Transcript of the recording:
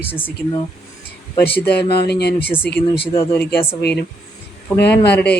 വിശ്വസിക്കുന്നു. പരിശുദ്ധാത്മാവിലും ഞാൻ വിശ്വസിക്കുന്നു. വിശുദ്ധ കത്തോലിക്കാ സഭയിലും പുണ്യവാന്മാരുടെ.